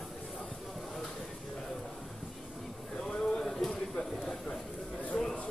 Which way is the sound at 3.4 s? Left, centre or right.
Centre.